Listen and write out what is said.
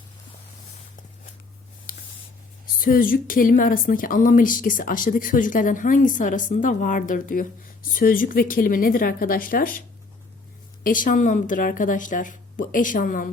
Sözcük kelime arasındaki anlam ilişkisi aşağıdaki sözcüklerden hangisi arasında vardır diyor. Sözcük ve kelime nedir arkadaşlar? Eş anlamlıdır arkadaşlar. Bu eş anlamlı.